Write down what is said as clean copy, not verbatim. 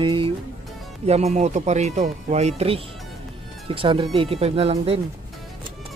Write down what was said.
May Yamamoto pa rito, Y3. 685 na lang din.